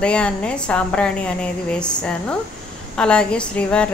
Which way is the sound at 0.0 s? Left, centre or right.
Centre.